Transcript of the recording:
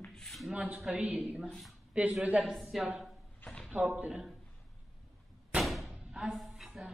ایمان چه قویه دیگه، من پیش روزه بسیار تاب داره. اصلا.